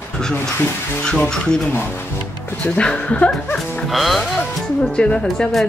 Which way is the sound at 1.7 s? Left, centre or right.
Left.